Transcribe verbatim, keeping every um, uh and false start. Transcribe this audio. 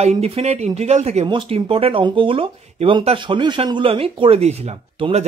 Indefinite integral থেকে most important অঙ্কগুলো এবং তার সলিউশনগুলো আমি করে দিয়েছিলাম। তোমরা।